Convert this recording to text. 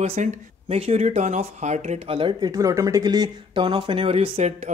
Make sure you turn off heart rate alert. It will automatically turn off whenever you set